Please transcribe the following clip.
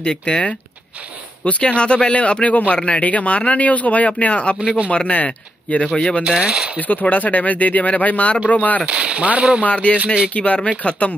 देखते हैं उसके हाथों पहले अपने को मरना है, ठीक है, मारना नहीं है उसको भाई, अपने को मरना है। ये देखो ये बंदा है, इसको थोड़ा सा डैमेज दे दिया मैंने भाई, मार ब्रो मार, मार ब्रो, मार दिया इसने एक ही बार में, खत्म।